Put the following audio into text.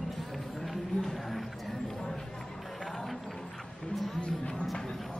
Especially your bags and wallet. Also, please keep in mind.